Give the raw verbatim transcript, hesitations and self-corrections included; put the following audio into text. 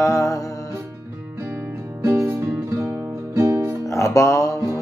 I bought.